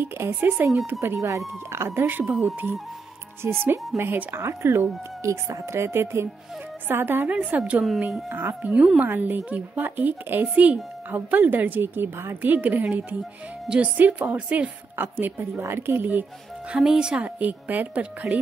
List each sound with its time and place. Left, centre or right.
0.0 s speech: right
1.1 s speech: right
1.7 s speech: right
2.0 s a woman's voice: right
3.4 s speech: right
4.4 s speech: right
5.2 s speech: right
7.5 s a woman's voice: right
8.3 s speech: right
12.4 s a woman's voice: right
16.7 s speech: centre
17.4 s a woman's voice: right